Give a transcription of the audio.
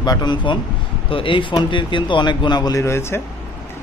Button phone. তো এই ফোনটির কিন্তু অনেক গুণাবলী রয়েছে।